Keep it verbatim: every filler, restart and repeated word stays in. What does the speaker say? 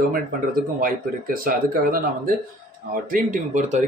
Dominate பண்ணுறதுக்கும் வாய்ப்பு இருக்குது. ஸோ அதுக்காக தான் நான் வந்து ட்ரீம் டீம் பொறுத்த வரைக்கும்.